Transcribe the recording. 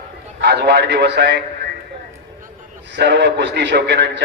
आज वाढदिवस आहे. सर्व कुस्ती शौकीनांच्या.